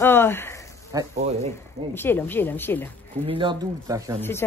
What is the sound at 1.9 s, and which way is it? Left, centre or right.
Speech, centre.